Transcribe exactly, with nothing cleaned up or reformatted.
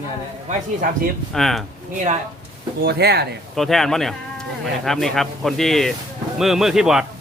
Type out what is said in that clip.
วายซีสามสิบ อ่า นี่แหละตัวแท้เนี่ย ตัวแทนมั้เนี่ยนี่ครับนี่ครับ คนที่มือมือคีย์บอร์ด